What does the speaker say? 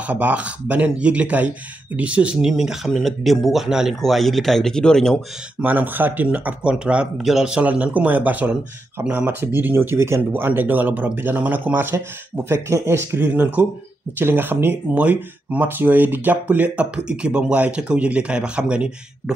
A baax. Beneen yëglekaay di sës ni mi nga xam ne nag démb wax naa leen ko, waaye yëglekaay bi da ci door a ñëw, maanaam xaatim na ab contrat, jëlal solal nañ ko mooy Barcelone. Xam naa match bii di ñëw ci weekend bi, bu ànd ak dogalu borom bi, dana mën a commencé bu fekkee inscrire nañ ko ci li nga xam ni mooy match yooyu di jàppale ab équipe am. Waaye ca kaw yëglekaay ba xam nga ni.